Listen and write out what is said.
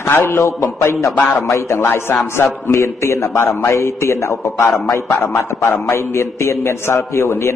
ហើយលោកបំពេញនៅបារមីទាំងឡាយ30 មានទានបារមី ទានឧបបារមី បរមត្ថបារមី មានទាន មានសិល ភាវនា។